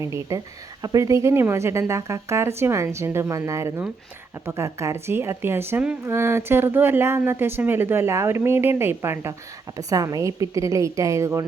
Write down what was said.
വേണ്ടിയിട്ട്. അപ്പോഴത്തേക്കും നിമോ ചേട്ടൻ എന്താ കക്കാറച്ചി വാങ്ങിച്ചിട്ടും വന്നായിരുന്നു. അപ്പോൾ കക്കാറച്ചി അത്യാവശ്യം ചെറുതുമല്ല, അന്ന് അത്യാവശ്യം വലുതുമല്ല, ആ ഒരു മീഡിയം ടൈപ്പാണ് കേട്ടോ. അപ്പോൾ സമയം ഇപ്പം ഇത്തിരി ലേറ്റ് ആയതുകൊണ്ട്.